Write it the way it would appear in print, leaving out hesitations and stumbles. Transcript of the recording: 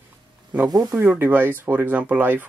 Now go to your device, for example iPhone.